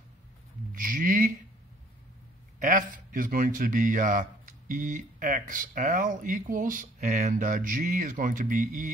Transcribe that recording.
G, F is going to be EXL equals, and G is going to be